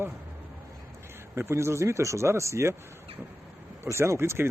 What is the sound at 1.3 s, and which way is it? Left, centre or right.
Speech, right.